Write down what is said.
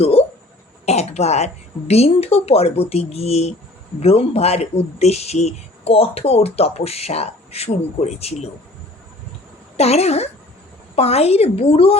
একবার বিন্ধ্য পর্বতে গিয়ে ব্রহ্মার উদ্দেশ্যে কঠোর তপস্যা শুরু করেছিল। তারা পায়ের বুড়ো।